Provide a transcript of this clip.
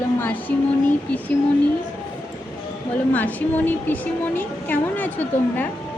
মাসিমণি পিসিমণি, বলো মাসিমণি পিসিমণি কেমন আছো তোমরা?